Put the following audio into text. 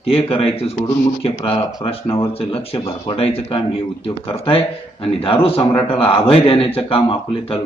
ते करायचं सोडून मुख्य प्रश्नावरचं लक्ष भरकटायचं काम हे उद्योग करताय आणि दारू सम्राटाला अभय देण्याचं काम अकोले तालुक्यात.